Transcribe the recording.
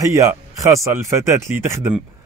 تحية خاصة للفتاة اللي تخدم.